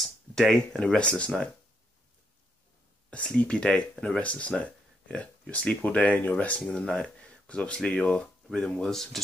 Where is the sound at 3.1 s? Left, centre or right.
Left.